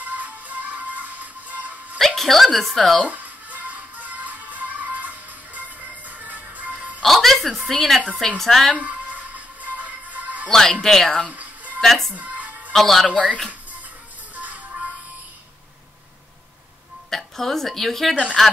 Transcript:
They killing this though. All this and singing at the same time. Like, damn. That's a lot of work. That pose, you hear them out.